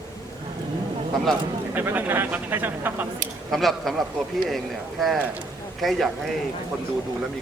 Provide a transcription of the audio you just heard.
สำหรับตัวพี่เองเนี่ยแค่อยากให้คนดูดูแล้วมี